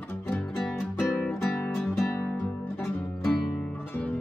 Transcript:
(no speech)